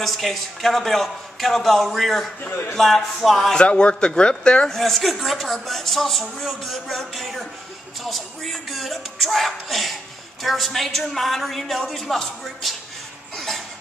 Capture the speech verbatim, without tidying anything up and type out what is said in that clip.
This case, kettlebell, kettlebell rear lat fly. Does that work the grip there? Yeah, it's a good gripper, but it's also real good rotator. It's also real good upper trap. Teres major and minor, you know these muscle groups.